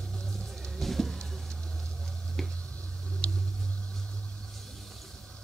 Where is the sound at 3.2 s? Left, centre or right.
Left.